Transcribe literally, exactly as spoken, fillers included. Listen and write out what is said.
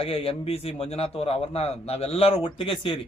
ಹಾಗೆ M B C Manjunath ಅವರು, ಅವ್ರನ್ನ ನಾವೆಲ್ಲರೂ ಒಟ್ಟಿಗೆ ಸೇರಿ.